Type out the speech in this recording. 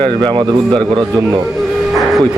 আসবে আমাদের উদ্ধার করার জন্য। কই?